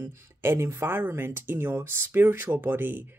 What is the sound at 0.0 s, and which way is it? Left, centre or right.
Speech, right.